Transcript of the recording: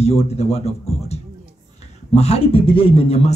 Beyond the word of God. Mahali Biblia imenyamaza.